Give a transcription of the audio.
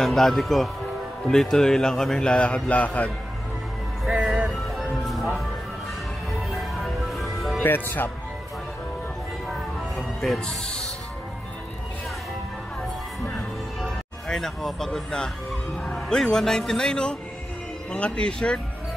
Ang daddy ko, tuloy-tuloy lang kami lalakad-lakad. Sir. Pet shop. Ang pets. Ay nako, pagod na. Uy, 199 oh. Mga t-shirt.